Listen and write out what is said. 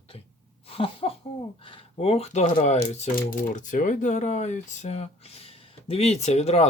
Ти. Хо-хо-хо. Ох, дограються угорці, ой, дограються. Дивіться, відразу.